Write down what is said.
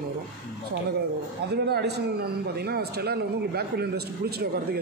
வரும். ஸோ அந்த கலர் வரும். அதை விட அடிஷ்னல் என்னன்னு பார்த்தீங்கன்னா, ஸ்டெல்லாரில் வந்து உங்களுக்கு back bell interest பிடிச்சிட்டு உட்காரதுக்கு.